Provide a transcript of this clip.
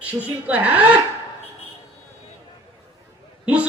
সুশীল কয় হ্যাঁ।